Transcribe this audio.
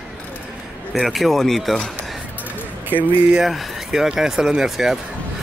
Pero qué bonito. Qué envidia, qué bacán está la universidad.